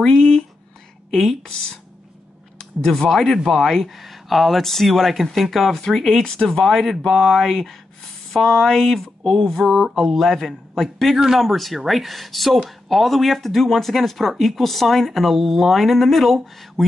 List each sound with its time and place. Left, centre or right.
0.0 s a sound: centre
1.5 s speech: centre
6.2 s speech: centre
6.6 s speech: centre